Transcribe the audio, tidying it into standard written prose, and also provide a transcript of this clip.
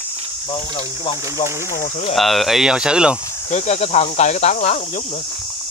Bông đầu cái bông chị bông giống bông sứ rồi. Ờ, y hồi sứ luôn. Cái thằng cày cái tán lá cũng giống nữa.